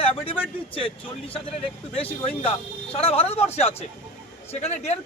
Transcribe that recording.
Affidavit দিচ্ছে 40,000-এর একটু বেশি রোহিঙ্গা সারা ভারতবর্ষে আছে, সেখানে 1.5।